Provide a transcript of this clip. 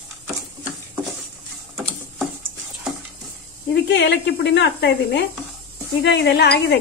ಇದಕ್ಕೆ ಏಲಕ್ಕಿ ಪುಡಿನೂ ಹಾಕ್ತಾ ಇದ್ದೀನಿ. ಈಗ ಇದೆಲ್ಲ ಆಗಿದೆ.